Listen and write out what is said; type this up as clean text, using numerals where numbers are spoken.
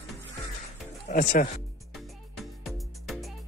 अच्छा।